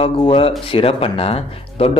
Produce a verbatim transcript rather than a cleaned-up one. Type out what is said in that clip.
ಆಗುವ ಸಿರಪನ್ನು ದೊಡ್ಡ.